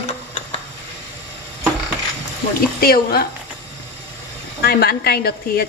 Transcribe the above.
Một ít tiêu nữa. Ai mà ăn cay được thì.